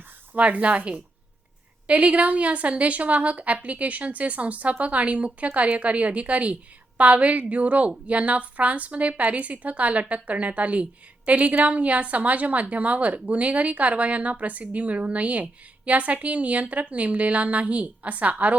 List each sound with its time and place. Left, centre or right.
0.3 s a woman's voice: right